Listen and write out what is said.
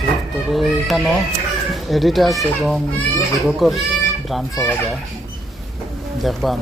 তবে এখানেও এডিডাস এবং রিবকর ব্র্যান্ড পাওয়া যায়, দেখবা।